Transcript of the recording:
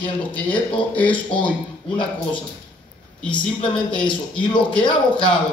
Que esto es hoy una cosa y simplemente eso. Y lo que ha abocado.